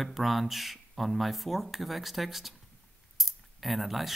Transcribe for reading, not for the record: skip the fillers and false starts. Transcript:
Branch on my fork of Xtext, and I